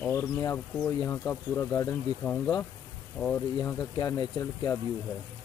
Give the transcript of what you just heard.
और मैं आपको यहाँ का पूरा गार्डन दिखाऊंगा और यहाँ का क्या नेचुरल क्या व्यू है।